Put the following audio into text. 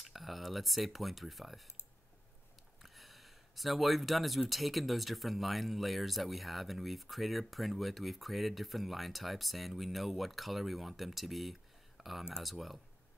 Let's say 0.35. So now what we've done is we've taken those different line layers that we have and we've created a print width, we've created different line types, and we know what color we want them to be as well.